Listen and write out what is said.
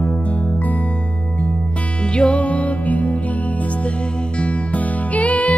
And your beauty's there.